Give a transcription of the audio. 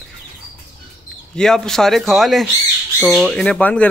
ये आप सारे खा लें तो इन्हें बंद कर।